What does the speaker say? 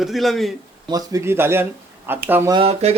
दिला मी मस्तपैकी झाल्यान. आता मग काय.